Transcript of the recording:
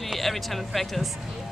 Every time in practice.